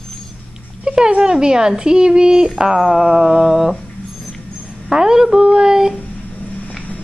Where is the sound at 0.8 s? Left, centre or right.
Right.